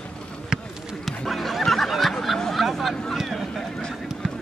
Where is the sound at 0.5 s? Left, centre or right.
Centre.